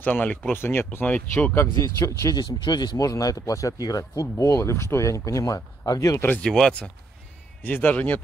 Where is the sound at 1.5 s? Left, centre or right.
Left.